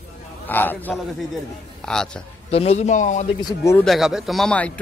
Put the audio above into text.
Market ভালো গেছে ঈদের দিন। আচ্ছা, তো নজরুল মামা আমাদের কিছু গরু দেখাবে। তো মামা একটু।